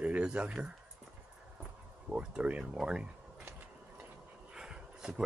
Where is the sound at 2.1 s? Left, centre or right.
Centre.